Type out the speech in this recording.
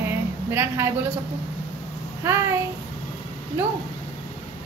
मिरान हाय बोलो सबको। हाय। नो।